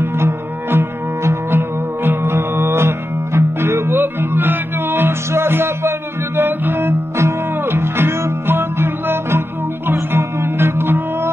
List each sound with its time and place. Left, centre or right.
0.0 s music: right